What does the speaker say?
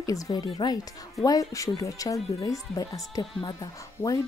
Is very right. Why should your child be raised by a stepmother? Why?